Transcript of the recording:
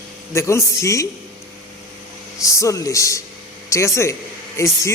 দেখুন C40, ঠিক আছে? এই সি।